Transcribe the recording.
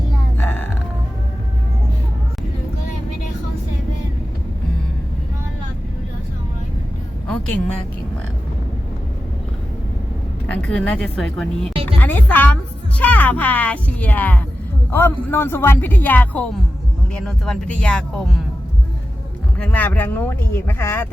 หนูก็เลยไม่ได้เข้าเซเว่น อืม นอนหลับหนูเหลือ200เหมือนเดิม โอ้เก่งมากเก่งมาก กลางคืนน่าจะสวยกว่านี้ อันนี้สามชาพาเชียร์โอ้นนสุวรรณพิทยาคม โรงเรียนนนสุวรรณพิทยาคม ข้างหน้าไปทางนู้นอีกนะคะ